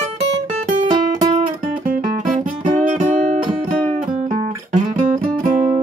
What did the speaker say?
(no speech)